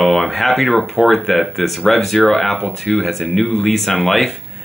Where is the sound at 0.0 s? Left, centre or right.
Centre.